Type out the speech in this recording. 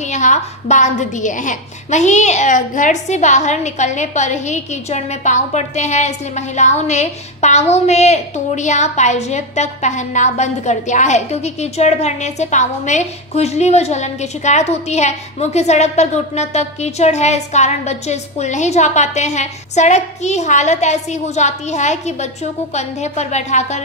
यहाँ बांध दिए हैं। वहीं घर से बाहर निकलने पर ही कीचड़ में पांव पड़ते हैं, इसलिए महिलाओं ने पांवों में तोड़ियां पायजेब तक पहनना बंद कर दिया है, क्योंकि कीचड़ भरने से पांवों में खुजली व जलन की शिकायत होती है। मुख्य सड़क पर घुटनों तक कीचड़ है, इस कारण बच्चे स्कूल नहीं जा पाते हैं। सड़क की हालत ऐसी हो जाती है कि बच्चों को कंधे पर बैठाकर।